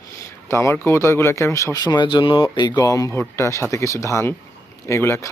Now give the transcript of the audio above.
তো আমার কবুতরগুলোকে আমি সবসময়ের জন্য এই গম, ভুট্টা, সাথে কিছু ধান এগুলা।